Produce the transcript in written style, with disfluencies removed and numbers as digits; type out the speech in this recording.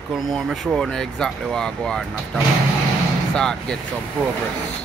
Little more, I'm showing you exactly what I go on after we start get some progress.